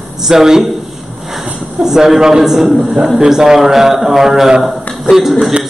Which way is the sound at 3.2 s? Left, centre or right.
Centre.